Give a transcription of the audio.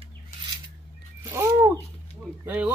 Oh, ya llegó.